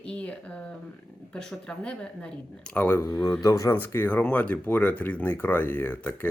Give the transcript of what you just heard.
І Першотравневе на Рідне. Але в Довжанській громаді поряд Рідний край є таке.